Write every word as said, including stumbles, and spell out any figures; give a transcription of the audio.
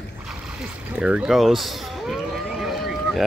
Here it goes.